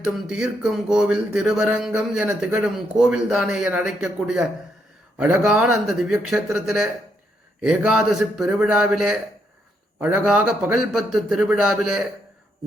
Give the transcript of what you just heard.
தீர்க்கும் கோவில் திருவரங்கம் என திகழும் கோவில் தானே என அழைக்கக்கூடிய அழகான அந்த திவ்யக்ஷேத்திரத்திலே ஏகாதசி பெருவிழாவிலே அழகாக பகல் 10 திருவிழாவிலே.